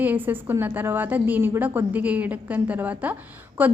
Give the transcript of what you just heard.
వేసేసుకున్న తర్వాత దీన్ని కూడా కొద్దిగా వేడెక్కిన తర్వాత.